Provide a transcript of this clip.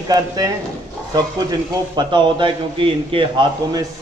करते हैं, सब कुछ इनको पता होता है क्योंकि इनके हाथों में।